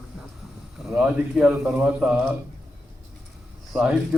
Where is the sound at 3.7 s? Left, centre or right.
Centre.